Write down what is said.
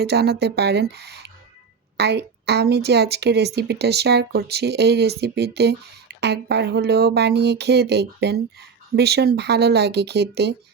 জানাতে পারেন। আর আমি যে আজকে রেসিপিটা শেয়ার করছি, এই রেসিপিতে একবার হলেও বানিয়ে খেয়ে দেখবেন, ভীষণ ভালো লাগে খেতে।